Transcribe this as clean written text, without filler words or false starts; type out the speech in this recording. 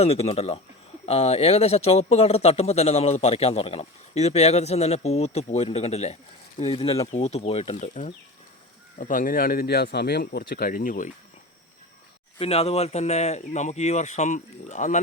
നിൽക്കുന്നുണ്ടല്ലോ. ഏകദേശം ചുവപ്പ് കളർ തട്ടുമ്പോൾ തന്നെ നമ്മളത് പറിക്കാൻ തുടങ്ങണം. ഇതിപ്പോൾ ഏകദേശം തന്നെ പൂത്ത് പോയിട്ടുണ്ട്, കണ്ടില്ലേ? ഇതിനെല്ലാം പൂത്ത് പോയിട്ടുണ്ട്. അപ്പോൾ അങ്ങനെയാണ് ഇതിന്റെ ആ സമയം കുറച്ച് കഴിഞ്ഞു പോയി. പിന്നെ അതുപോലെ തന്നെ നമുക്ക് ഈ വർഷം.